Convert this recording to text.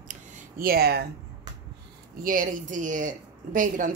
Yeah. Yeah, they did. Baby done.